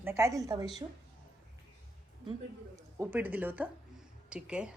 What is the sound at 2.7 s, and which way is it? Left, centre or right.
A woman's voice, centre.